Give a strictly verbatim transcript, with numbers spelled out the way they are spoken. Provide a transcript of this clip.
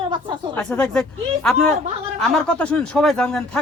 আচ্ছা যাক যাক, আপনার আমার কথা শুনুন, সবাই জানবেন।